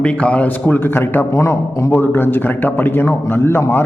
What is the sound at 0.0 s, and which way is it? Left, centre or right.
A man's voice, centre.